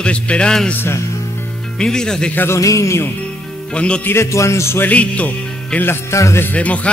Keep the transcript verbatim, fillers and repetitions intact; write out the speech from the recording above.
De esperanza, me hubieras dejado niño cuando tiré tu anzuelito en las tardes de mojado.